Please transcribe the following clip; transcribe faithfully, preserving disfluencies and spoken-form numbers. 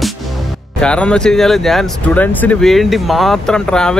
കാരണം എന്ന് വെച്ച് കഴിഞ്ഞാൽ ഞാൻ സ്റ്റുഡൻസിന് വേണ്ടി മാത്രം ട്രാവൽ.